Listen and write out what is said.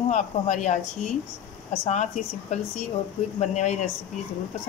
आपको हमारी आज ही आसान सी, सिंपल सी और क्विक बनने वाली रेसिपी ज़रूर पसंद।